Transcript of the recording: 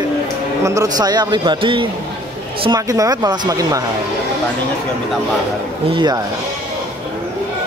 Menurut saya pribadi semakin banget malah semakin mahal. Ya, petaninya juga minta mahal. Iya.